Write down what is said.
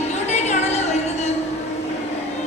ഇങ്ങോട്ടേക്കാണല്ലോ വരുന്നത്.